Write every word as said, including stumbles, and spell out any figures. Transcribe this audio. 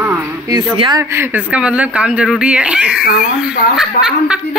इस यार इसका मतलब काम जरूरी है।